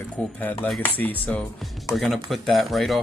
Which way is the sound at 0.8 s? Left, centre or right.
Left.